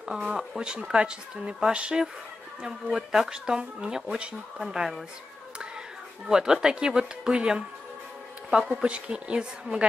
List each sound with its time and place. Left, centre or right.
0.3 s speech: centre
3.1 s speech: centre
6.2 s a woman's voice: centre